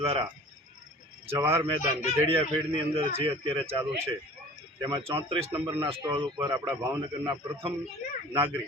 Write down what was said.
દ્વારા જવાહર મેદાન ગધેડિયા ફિલ્ડની અંદર જે અત્યારે ચાલુ છે, તેમાં 34 નંબરના સ્ટોલ ઉપર આપણા ભાવનગરના પ્રથમ નાગરિક.